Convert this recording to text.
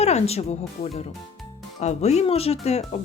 Помаранчевого кольору. А ви можете